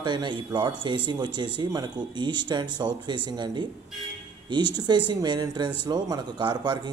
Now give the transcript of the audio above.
అయిన ఈ plot facing వచ్చేసి మనకు east and south facing అండి. East facing main ఎంట్రన్స్లో మనకు కార్ పార్కింగ్.